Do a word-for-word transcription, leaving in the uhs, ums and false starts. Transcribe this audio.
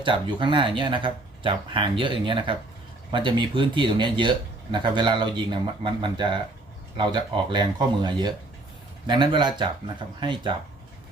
จับอยู่ข้างหน้าอย่างเงี้ยนะครับ จับห่างเยอะอย่างเงี้ยนะครับ มันจะมีพื้นที่ตรงเนี้ยเยอะนะครับ เวลาเรายิงนะมันมันมันจะเราจะออกแรงข้อมือเยอะ ดังนั้นเวลาจับนะครับให้จับ